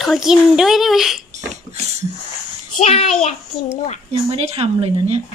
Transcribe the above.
ขอกินด้วยได้ไหม ใช่อยากกินด้วย ยังไม่ได้ทำเลยนะเนี่ย